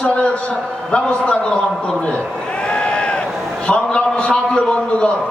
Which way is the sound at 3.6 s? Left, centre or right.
Left.